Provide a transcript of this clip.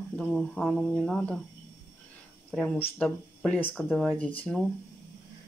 Думаю, а оно мне надо. Прям уж до блеска доводить. Ну,